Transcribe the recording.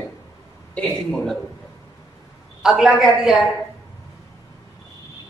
गया, 1 मोलर हो गया। अगला क्या दिया है?